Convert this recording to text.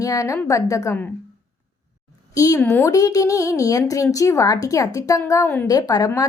అజ్ఞానం, బద్ధకం. ఈ మూడిటిని నియంత్రించి వాటికి అతీతంగా ఉండే.